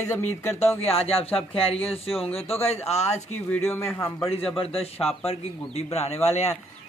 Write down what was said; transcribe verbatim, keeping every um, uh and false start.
उम्मीद करता हूँ कि आज आप सब खैरियत से होंगे। तो गाइस आज की वीडियो में हम बड़ी ज़बरदस्त शापर की गुड्डी बनाने वाले हैं।